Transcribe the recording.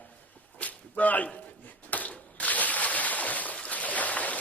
Goodbye.